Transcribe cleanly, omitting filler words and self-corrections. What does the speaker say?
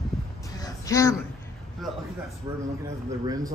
Look at that Suburban. Look at the rims.